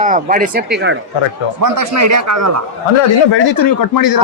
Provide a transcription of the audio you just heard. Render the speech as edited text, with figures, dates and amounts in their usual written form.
Body safety guard. Correct. ಬಂದ ತಕ್ಷಣ ಹಿಡಿಯಕ್ಕಾಗಲ್ಲ. ಅಂದ್ರೆ ಅದಿನ್ನೂ ಬೆಳೆದಿತ್ತು, ನೀವು ಕಟ್ ಮಾಡಿದೀರಾ.